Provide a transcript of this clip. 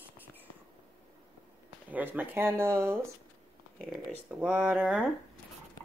Here's my candles. Here's the water.